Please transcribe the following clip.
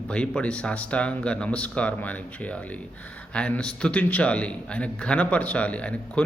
భయపడి సాష్టాంగ నమస్కారం ఆయనకు చేయాలి, ఆయనను స్తుతించాలి, ఆయన ఘనపరచాలి, ఆయన.